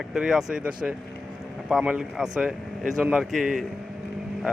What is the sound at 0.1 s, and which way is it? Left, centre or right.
Speech, centre.